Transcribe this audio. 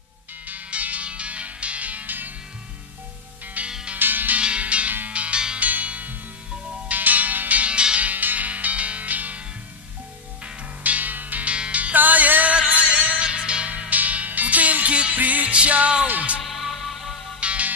Тает в дымке причал.